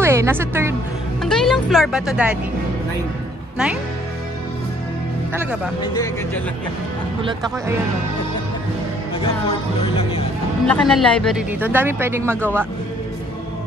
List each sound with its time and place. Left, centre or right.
0.0 s speech: centre
1.2 s speech: centre
5.3 s speech: centre
7.2 s speech: centre
9.2 s music: left
10.7 s speech: centre